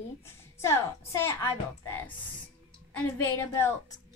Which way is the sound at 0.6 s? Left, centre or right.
Centre.